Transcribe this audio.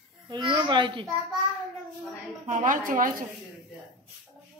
എഴുതുക, വായിക്ക്. ആ, വായിച്ചു വായിച്ചു.